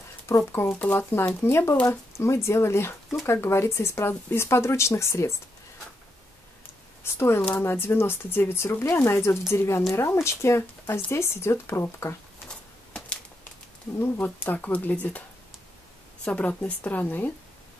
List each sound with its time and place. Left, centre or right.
0.5 s speech: left
1.4 s speech: left
7.0 s speech: left
12.4 s a sound: centre
13.9 s speech: left
16.3 s speech: left